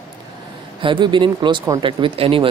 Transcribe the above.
Have you been in close contact with anyone?